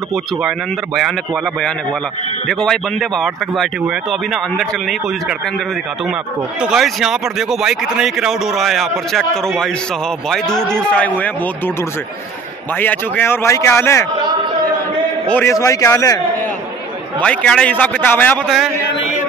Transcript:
पहुंच चुका है ना अंदर, भयानक वाला भयानक वाला। देखो भाई बंदे बाहर तक बैठे हुए हैं, तो अभी ना अंदर चलने की कोशिश करते हैं, अंदर से दिखाता हूँ मैं आपको। तो गाइस यहाँ पर देखो भाई कितना ही क्राउड हो रहा है यहाँ पर, चेक करो भाई साहब, भाई दूर दूर से आए हुए हैं, बहुत दूर दूर से भाई आ चुके हैं। और भाई क्या हाल है? और यस भाई क्या हाल है भाई? क्या हिसाब किताब है यहाँ पर तो है।